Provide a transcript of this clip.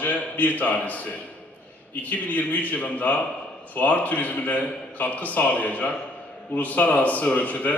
Bir tanesi. 2023 yılında fuar turizmine katkı sağlayacak uluslararası ölçüde.